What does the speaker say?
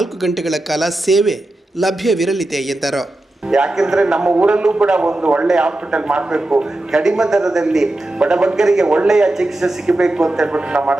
ಗಂಟೆಗಳ ಕಾಲ ಸೇವೆ ಲಭ್ಯವಿರಲಿದೆ ಎಂದರು. ಯಾಕೆಂದ್ರೆ ನಮ್ಮ ಊರಲ್ಲೂ ಕೂಡ ಒಂದು ಒಳ್ಳೆಯ ಹಾಸ್ಪಿಟಲ್ ಮಾಡಬೇಕು, ಕಡಿಮೆ ದರದಲ್ಲಿ ಬಡಬಗ್ಗರಿಗೆ ಒಳ್ಳೆಯ ಚಿಕಿತ್ಸೆ ಸಿಗಬೇಕು ಅಂತ ಹೇಳ್ಬಿಟ್ಟು ನಾವು.